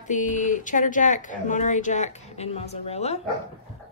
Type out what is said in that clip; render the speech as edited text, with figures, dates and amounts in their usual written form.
The cheddar jack, Monterey Jack, and mozzarella.